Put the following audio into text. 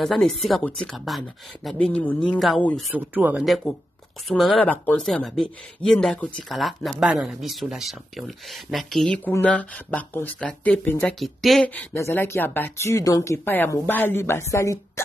Naza na esika kotika bana. Nabengi moninga oyo surtout abandaki kosunga nga na baconseil ya mabe, ye nde ayaki kotikala na bana na biso. La championne, nakei kuna, baconstater mpenza ke te nazalaki abattu. Donc epai ya mobali basali.